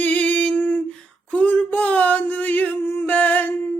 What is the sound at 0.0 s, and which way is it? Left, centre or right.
Female singing, left.